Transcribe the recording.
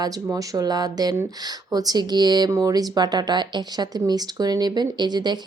মশলা, দেন হচ্ছে গিয়ে মরিচ বাটাটা একসাথে মিক্সড করে নেবেন। এই যে দেখেন।